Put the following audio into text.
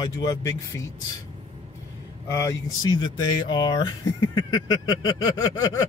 I do have big feet. You can see that they are...